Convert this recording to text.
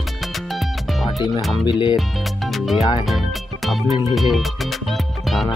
Party में हम भी ले आए हैं अपने लिए खाना।